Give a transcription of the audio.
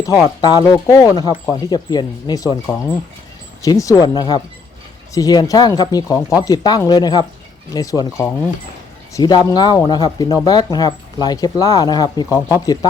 ถอดตาโลโก้นะครับ ก่อนที่จะเปลี่ยนในส่วนของ ชิ้นส่วนนะครับ สีเขียนช่างครับมีของพร้อมติดตั้งเลยนะครับ ในส่วนของ สีดำเงานะครับ Piano Black นะครับลาย Kevlar นะครับ มีของพร้อมติดตั้ง